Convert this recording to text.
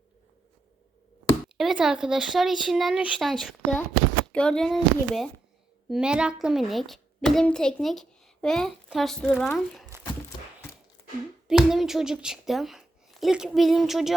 Evet arkadaşlar, içinden 3 tane çıktı. Gördüğünüz gibi meraklı minik, bilim teknik ve ters duran bilim çocuk çıktı. İlk bilim çocuğu.